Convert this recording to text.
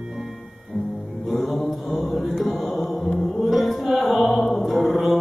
Был он только литератором.